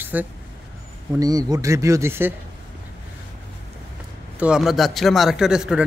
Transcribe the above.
উনি good review দিছে। তো আমরা যাচ্ছিলাম আরেকটা রেস্টুরেন্ট।